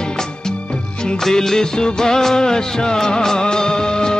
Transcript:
दिल सुबह शाम।